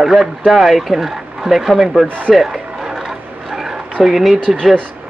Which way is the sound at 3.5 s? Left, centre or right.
Centre.